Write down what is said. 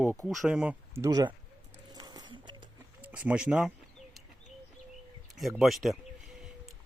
Кушаємо. Дуже смачна. Як бачите,